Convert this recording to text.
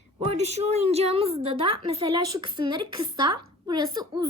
Bu arada şu oyuncağımızda da mesela şu kısımları kısa, burası uzun.